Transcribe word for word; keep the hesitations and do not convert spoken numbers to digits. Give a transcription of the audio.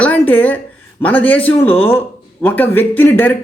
ఎలా అంటే మన దేశంలో ఒక వ్యక్తిని డైరెక్ట్.